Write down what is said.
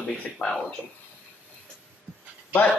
Basic biology. But